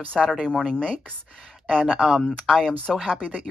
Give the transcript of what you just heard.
Saturday Morning Makes, and I am so happy that you're